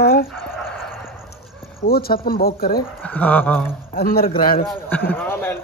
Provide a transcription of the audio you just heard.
वो छप्पन भोग करे। हाँ। अंडरग्राउंड।